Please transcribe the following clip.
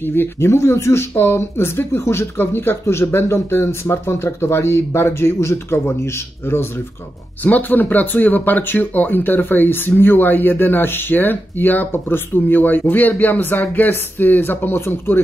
TV. Nie mówiąc już o zwykłych użytkownikach, którzy będą ten smartfon traktowali bardziej użytkowo niż rozrywkowo. Smartfon pracuje w oparciu o interfejs MIUI 11. Ja po prostu MIUI uwielbiam za gesty, za pomocą których